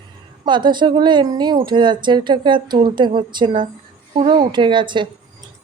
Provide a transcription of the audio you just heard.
বাতাসাগুলো এমনি উঠে যাচ্ছে, এটাকে আর তুলতে হচ্ছে না, পুরো উঠে গেছে।